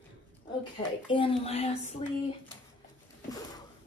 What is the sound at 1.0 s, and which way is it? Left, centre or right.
A woman's voice, centre.